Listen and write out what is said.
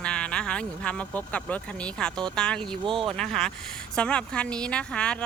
นานะคะน้องหญิงพามาพบกับรถคันนี้ค่ะโตต้ารีโวนะคะสำหรับคันนี้นะคะ